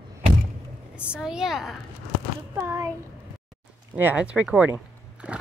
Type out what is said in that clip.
So yeah, goodbye. Yeah, it's recording.